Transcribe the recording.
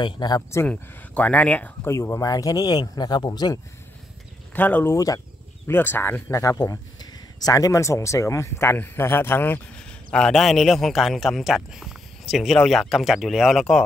นะครับซึ่งก่อนหน้านี้ก็อยู่ประมาณแค่นี้เองนะครับผมซึ่ง ถ้าเรารู้จากเลือกสารนะครับผม สารที่มันส่งเสริมกันนะฮะทั้ง ได้ในเรื่องของการกำจัด สิ่งที่เราอยากกำจัดอยู่แล้วแล้วก็